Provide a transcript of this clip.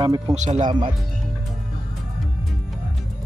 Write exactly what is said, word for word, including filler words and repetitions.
Marami pong salamat.